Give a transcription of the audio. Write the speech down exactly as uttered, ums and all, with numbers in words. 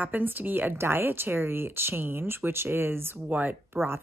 Happens to be a dietary change, which is what brought